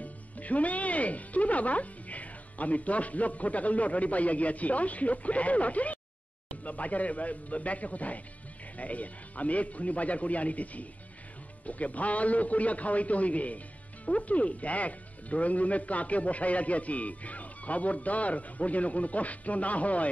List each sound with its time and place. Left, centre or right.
0.0 s speech: left